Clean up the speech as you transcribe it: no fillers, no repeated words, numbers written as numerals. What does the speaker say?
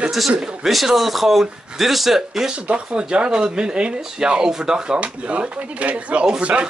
Wist je dat het gewoon... Dit is de eerste dag van het jaar dat het -1 is? Ja, overdag dan. Ja. Overdag.